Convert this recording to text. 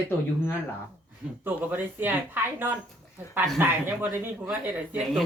ตัวอยู่เฮือนเหรอ ตัวก็บ่ได้เสียไพ่นอนปานตายยังบ่ได้มีผู้ว่าเฮ็ดให้เสียตัว